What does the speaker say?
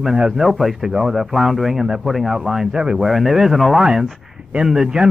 Has no place to go. They're floundering and they're putting out lines everywhere. And there is an alliance in the general.